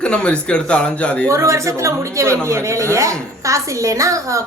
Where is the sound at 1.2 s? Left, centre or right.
Right.